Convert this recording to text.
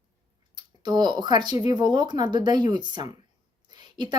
То харчові волокна додаються. І